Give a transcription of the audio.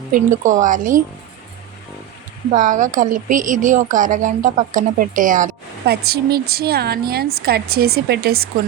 పిండుకోవాలి. బాగా కలిపి ఇది ఒక అరగంట పక్కన పెట్టేయాలి. పచ్చిమిర్చి, ఆనియన్స్ కట్ చేసి పెట్టేసుకున్నాను.